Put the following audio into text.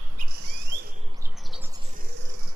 (no speech)